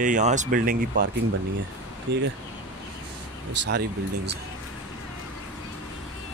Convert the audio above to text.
ये यहाँ इस बिल्डिंग की पार्किंग बनी है, ठीक है, ये सारी बिल्डिंग्स हैं।